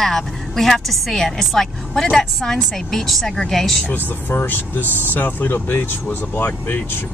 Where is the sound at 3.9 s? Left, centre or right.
Left.